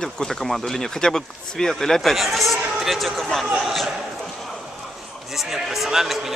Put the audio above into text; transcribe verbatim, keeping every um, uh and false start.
Какую-то команду или нет? Хотя бы цвет или опять? Я здесь третью команду вижу. Здесь нет профессиональных.